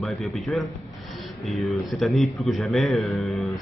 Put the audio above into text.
Perpétuel. Et cette année, plus que jamais,